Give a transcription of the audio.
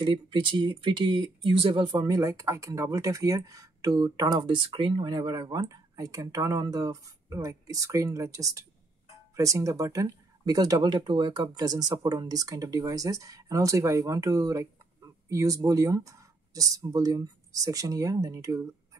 Pretty usable for me. Like I can double tap here to turn off the screen whenever I want. I can turn on the like screen like just pressing the button, because double tap to wake up doesn't support on this kind of devices. And also if I want to like use volume, just volume section here, then it will